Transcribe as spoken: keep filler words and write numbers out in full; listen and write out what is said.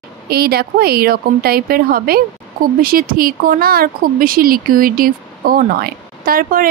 এই দেখো, এই রকম টাইপের হবে, খুব বেশি থিকও না আর খুব বেশি লিকুইডও নয়। তারপর।